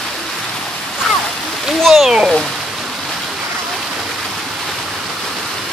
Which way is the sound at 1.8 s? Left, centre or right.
Centre.